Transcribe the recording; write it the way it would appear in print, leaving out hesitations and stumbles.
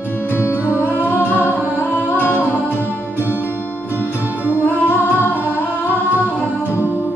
Oh, oh, oh.